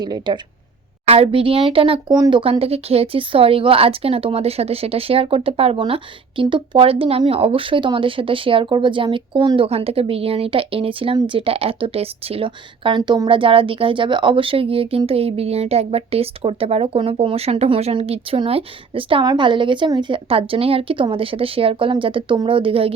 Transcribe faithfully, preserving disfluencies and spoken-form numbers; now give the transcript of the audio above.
এটার। আর বিরিয়ানিটা না কোন দোকান থেকে খেয়েছি, সরি গো, আজকে না তোমাদের সাথে সেটা শেয়ার করতে পারবো না, কিন্তু পরের দিন আমি অবশ্যই তোমাদের সাথে শেয়ার করবো যে আমি কোন দোকান থেকে বিরিয়ানিটা এনেছিলাম যেটা এত টেস্ট ছিল। কারণ তোমরা যারা দীঘায় যাবে অবশ্যই গিয়ে কিন্তু এই বিরিয়ানিটা একবার টেস্ট করতে পারো। কোনো প্রমোশন টমোশন কিচ্ছু নয়, জাস্ট আমার ভালো লেগেছে, আমি তার জন্যই আর কি তোমাদের সাথে শেয়ার করলাম, যাতে তোমরাও দীঘায়।